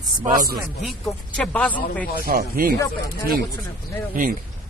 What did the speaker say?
Սպասում եմ 5 կողմ, չէ, բազում պետք։ Հա, 5, 5, 5։